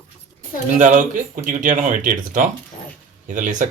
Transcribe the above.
இந்த அளவுக்கு குட்டி குட்டியாக நம்ம வெட்டி எடுத்துட்டோம். இதை லேசாக.